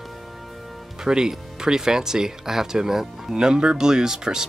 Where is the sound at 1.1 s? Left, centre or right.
Centre.